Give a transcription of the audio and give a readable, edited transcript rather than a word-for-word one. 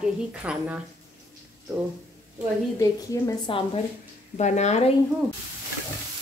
के ही खाना। तो वही देखिए मैं सांभर बना रही हूँ।